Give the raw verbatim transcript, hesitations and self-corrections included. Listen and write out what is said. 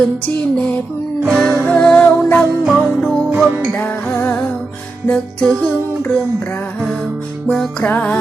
นที่เหน็บหนาวนั่งมองดวงดาว นึกถึงเรื่องราวเมื่อครา